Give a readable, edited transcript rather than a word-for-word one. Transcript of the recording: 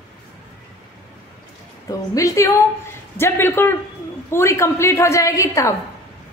तो मिलती हूँ जब बिल्कुल पूरी कंप्लीट हो जाएगी तब।